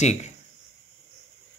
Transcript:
Tig.